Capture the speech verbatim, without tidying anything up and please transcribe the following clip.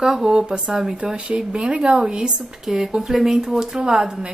A roupa, sabe? Então eu achei bem legal isso, porque complementa o outro lado, né?